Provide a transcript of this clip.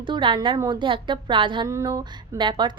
কিন্তু রান্নার মধ্যে একটা প্রাধান্য ব্যাপার।